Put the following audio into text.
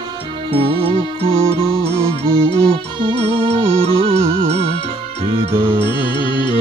心心。